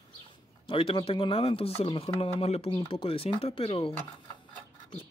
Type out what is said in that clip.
Ahorita no tengo nada, entonces a lo mejor nada más le pongo un poco de cinta, pero pues.